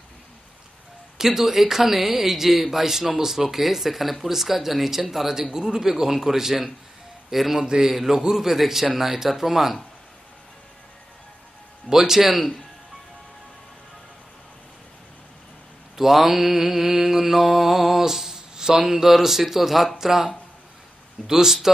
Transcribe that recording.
কিন্তু এখানে এই যে 22 নম্বর শ্লোকে সেখানে পরিষ্কার জানিয়েছেন তারা যে গুরুরূপে গ্রহণ করেছেন, এর মধ্যে লঘুরূপে দেখছেন না, এটার প্রমাণ। বলছেন ত্বাং ন সন্দর্শিত ধাত্রা দুস্ত।